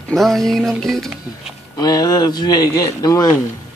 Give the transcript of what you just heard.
Nah, you ain't never get to me. Man, I thought you had got the money.